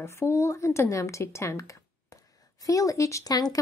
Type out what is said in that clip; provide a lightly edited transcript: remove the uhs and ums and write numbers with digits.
A full and an empty tank. Fill each tank.